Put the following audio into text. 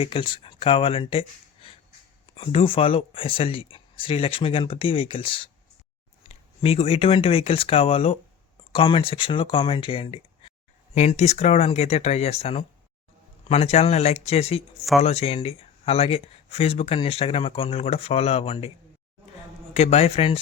Vehicles కావాలంటే do follow SLG Shri Lakshmi Ganapathi vehicles. మీకు ఎటువంటి వెహికల్స్ కావాలో కామెంట్ సెక్షన్లో కామెంట్ చేయండి. నేను తీసుకురావడానికి అయితే ట్రై చేస్తాను. మన ఛానల్ని లైక్ చేసి ఫాలో చేయండి. అలాగే ఫేస్బుక్ అండ్ ఇన్స్టాగ్రామ్ అకౌంట్ని కూడా ఫాలో అవ్వండి. Okay, bye friends.